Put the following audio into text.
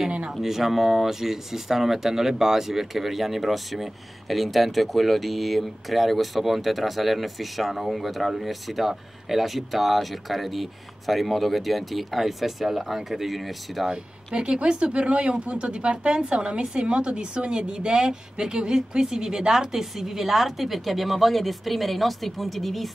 Diciamo si stanno mettendo le basi perché per gli anni prossimi l'intento è quello di creare questo ponte tra Salerno e Fisciano, comunque tra l'università e la città, cercare di fare in modo che diventi il festival anche degli universitari. Perché questo per noi è un punto di partenza, una messa in moto di sogni e di idee, perché qui si vive d'arte e si vive l'arte, perché abbiamo voglia di esprimere i nostri punti di vista.